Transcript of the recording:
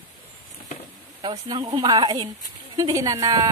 Tapos nang kumain. Hindi na.